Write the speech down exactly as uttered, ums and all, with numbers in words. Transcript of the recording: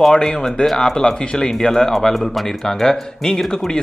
பாடையும் வந்து ஆப்பிள் அஃபிஷியலாக இந்தியாவில் அவைலபிள் பண்ணியிருக்காங்க. நீங்கள் இருக்கக்கூடிய